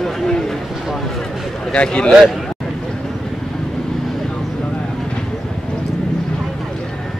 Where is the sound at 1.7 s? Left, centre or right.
Left.